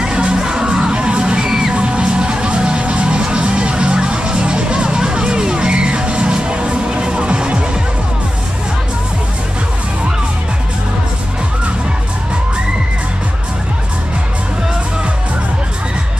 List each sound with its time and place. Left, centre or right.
0.0 s music: centre
1.8 s music: right